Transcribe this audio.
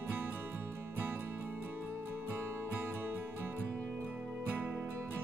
(no speech)